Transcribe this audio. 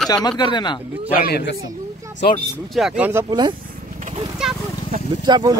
लुच्चा मत कर देना। लुच्चा कौन सा पुल है? लुच्चा पुल।